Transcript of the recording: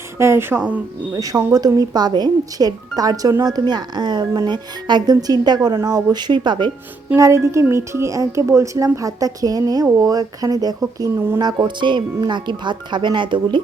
সঙ্গ তুমি পাবে, তার জন্য তুমি মানে একদম চিন্তা করো না, অবশ্যই পাবে। আর এদিকে মিঠিকে বলছিলাম ভাতটা খেয়ে নে, ও এখানে দেখো কি নমুনা করছে, নাকি ভাত খাবে না এতগুলি।